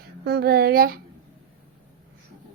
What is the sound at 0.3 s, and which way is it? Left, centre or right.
Speech, right.